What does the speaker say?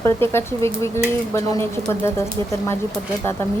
प्रत्येकाची वेगवेगळी बनवण्याची पद्धत असते, तर माझी पद्धत आता मी.